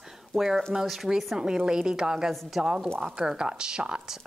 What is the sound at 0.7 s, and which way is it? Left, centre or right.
Speech, centre.